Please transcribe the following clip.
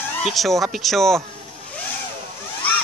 พลิกโชว์ครับพลิกโชว์